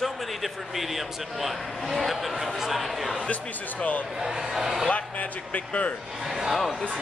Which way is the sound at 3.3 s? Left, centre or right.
Left.